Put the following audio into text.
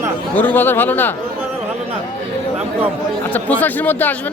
গরুর বাজার ভালো না? ভালো না, দাম কম। আচ্ছা, 85-র মধ্যে আসবে।